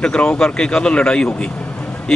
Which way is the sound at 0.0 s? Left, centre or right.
Centre.